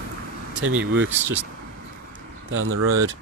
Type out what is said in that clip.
Temmy works just down the road.